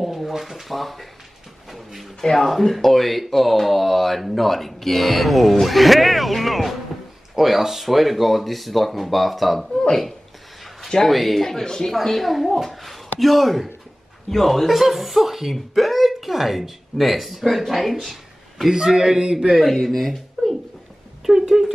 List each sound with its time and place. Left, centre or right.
0.0 s a sound: centre
0.3 s speech: centre
2.3 s speech: centre
11.1 s speech: centre
11.4 s a man's voice: centre
11.9 s a man's voice: centre
14.7 s speech: centre
18.7 s a man's voice: right
19.9 s speech: centre
21.3 s a sound: centre